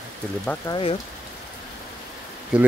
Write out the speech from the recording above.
Que le va a caer.